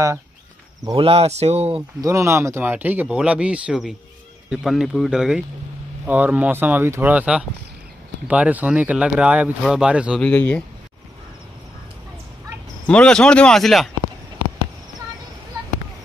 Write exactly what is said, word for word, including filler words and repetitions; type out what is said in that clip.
भोला शिव दोनों नाम है तुम्हारे, ठीक है, भोला भी शिव भी। ये पन्नी पूरी डल गई और मौसम अभी थोड़ा सा बारिश होने का लग रहा है, अभी थोड़ा बारिश हो भी गई है। मुर्गा छोड़ दे वहाँ सिला।